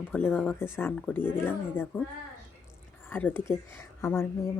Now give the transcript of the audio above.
ভোলে বাবাকে স্নান করিয়ে দিলাম, এই দেখো। আর ওদিকে আমার মেয়ে।